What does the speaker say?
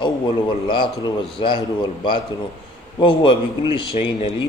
अव्वल वल आखिर वल ज़ाहिर वल बातिन व हुवा बिकुल्लि शैइन अलीम।